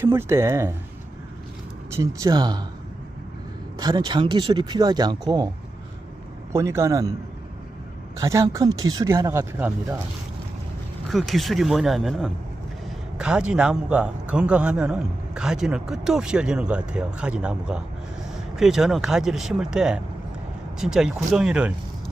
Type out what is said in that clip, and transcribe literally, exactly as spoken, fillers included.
심을 때 진짜 다른 장기술이 필요하지 않고 보니까는 가장 큰 기술이 하나가 필요합니다. 그 기술이 뭐냐면은 가지나무가 건강하면은 가지는 끝도 없이 열리는 것 같아요. 가지나무가. 그래서 저는 가지를 심을 때 진짜 이 구덩이를